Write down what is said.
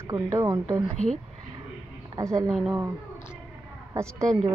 కుంటూ ఉంటుంది. అసలు నేను ఫస్ట్ టైం.